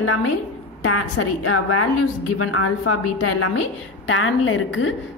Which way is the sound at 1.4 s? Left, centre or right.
Left.